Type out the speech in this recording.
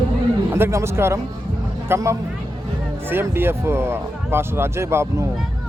అందరికీ నమస్కారం. Khammam CMDF pastor Ajay బాబును.